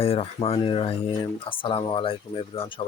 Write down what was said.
রহমান রাহিম। আসসালামু আলাইকুম এভরিওয়ান, সবাই।